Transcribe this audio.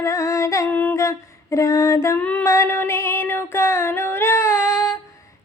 గంగ రాధమ్మను నేను కానురా.